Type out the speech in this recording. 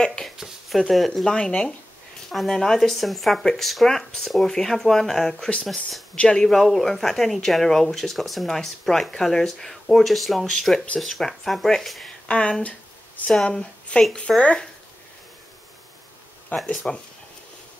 For the lining, and then either some fabric scraps, or if you have one, a Christmas jelly roll, or in fact any jelly roll which has got some nice bright colours, or just long strips of scrap fabric, and some fake fur like this one.